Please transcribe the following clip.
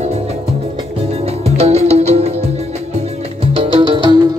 (no speech)